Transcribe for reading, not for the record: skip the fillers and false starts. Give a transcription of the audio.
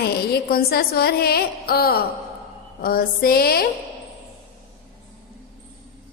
है। ये कौन सा स्वर है? अ। अ से।